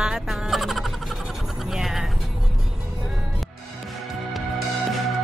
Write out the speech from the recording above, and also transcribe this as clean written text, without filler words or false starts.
Yan.